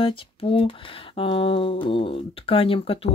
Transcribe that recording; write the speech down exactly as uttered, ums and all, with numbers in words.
по э, тканям, которые